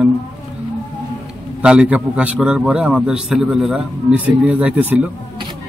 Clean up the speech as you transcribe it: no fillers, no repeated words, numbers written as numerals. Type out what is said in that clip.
তালিকা প্রকাশ করার পরে আমাদের ছেলেপেলেরা মিছিল নিয়ে যাইতেছিল।